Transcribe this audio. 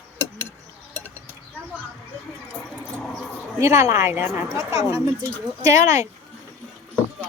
นี่ละลายแล้วนะทุกคน มันจะเยอะ เจ๊อะไร